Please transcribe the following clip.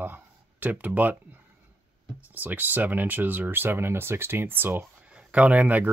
Tip to butt, it's like 7 inches or 7 1/16, so kind of in that